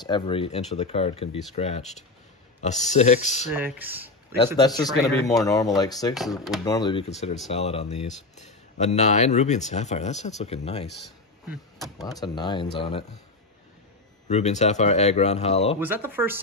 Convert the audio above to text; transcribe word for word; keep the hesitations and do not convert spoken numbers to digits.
Every inch of the card can be scratched. A six. Six. That's, that's just going to be more normal. Like six would normally be considered solid on these. A nine, Ruby and Sapphire. That set's looking nice. Hmm. Lots of nines on it. Ruby and Sapphire Aggron Holo. Was that the first